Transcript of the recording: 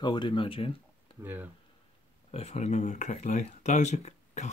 I would imagine. Yeah. If I remember correctly. Those are